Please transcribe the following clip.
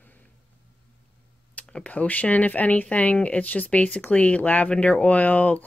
a potion, if anything. It's just basically lavender oil,